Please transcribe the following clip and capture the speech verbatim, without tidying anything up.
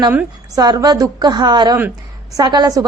సర్వదుఃఖహారం సకల శుభ.